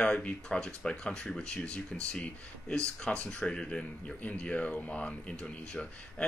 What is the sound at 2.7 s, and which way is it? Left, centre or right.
Speech, centre.